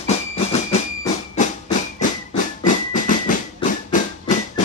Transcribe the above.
(no speech)